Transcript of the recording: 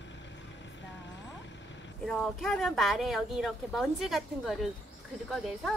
잘했어. 이렇게 하면 말에 여기 이렇게 먼지 같은 거를 긁어내서.